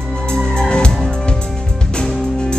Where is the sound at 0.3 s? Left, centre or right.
Centre.